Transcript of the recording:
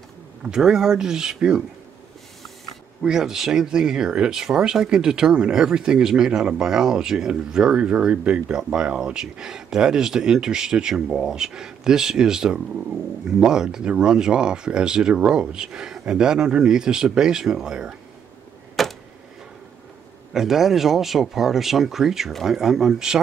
Very hard to dispute. We have the same thing here. As far as I can determine, everything is made out of biology, and very, very big biology. That is the interstitium walls. This is the mud that runs off as it erodes, and that underneath is the basement layer. And that is also part of some creature. I'm sorry.